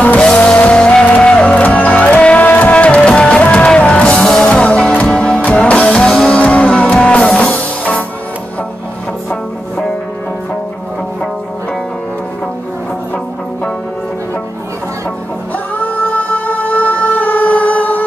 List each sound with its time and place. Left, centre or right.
0.0 s music: left
6.4 s music: left
15.8 s music: left